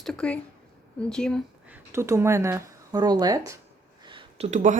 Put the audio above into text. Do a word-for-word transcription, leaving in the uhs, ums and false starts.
Такий дім. Тут у мене ролет. Тут у багатьох.